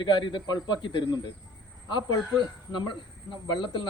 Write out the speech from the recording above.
ഇത് പൾപ്പാക്കി തരുന്നുണ്ട്. ആ പൾപ്പ് നമ്മൾ വെള്ളത്തിൽ.